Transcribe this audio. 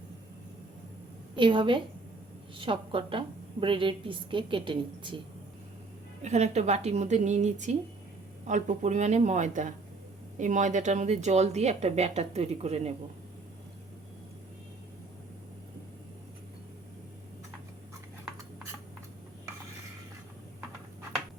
এভাবে সবকটা ব্রেডের পিসকে কেটে নিচ্ছি। এখানে একটা বাটির মধ্যে নিয়ে নিচ্ছি অল্প পরিমাণে ময়দা। এই ময়দাটার মধ্যে জল দিয়ে একটা ব্যাটার তৈরি করে নেব।